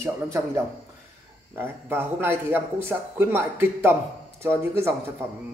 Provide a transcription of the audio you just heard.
500.000 đồng. Đấy, và hôm nay thì em cũng sẽ khuyến mại kịch tầm cho những cái dòng sản phẩm.